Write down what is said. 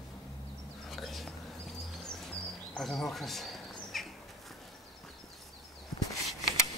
I don't know, Chris.